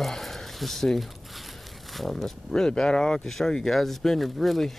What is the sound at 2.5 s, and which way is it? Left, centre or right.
Speech, centre.